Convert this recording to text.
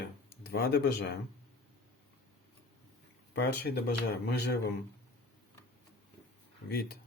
Два ДБЖ. Перший ДБЖ ми живемо від